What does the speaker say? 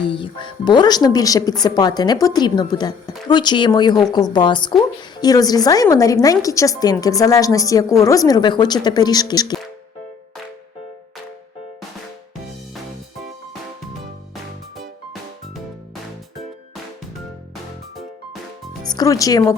Борошно більше підсипати не потрібно буде. Вкручуємо його в ковбаску і розрізаємо на рівненькі частинки, в залежності якого розміру ви хочете пиріжки. Скручуємо.